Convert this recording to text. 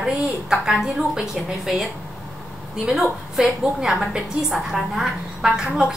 รี่กับการที่ลูกไปเขียนในเฟซ ดีไหมลูก Facebook เนี่ยมันเป็นที่สาธารณะ บางครั้งเรา